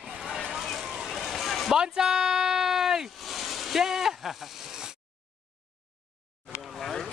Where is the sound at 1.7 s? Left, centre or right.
Centre.